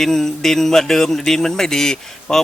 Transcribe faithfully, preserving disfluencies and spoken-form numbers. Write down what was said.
ดินดินเมื่อเดิมดินมันไม่ดีพอ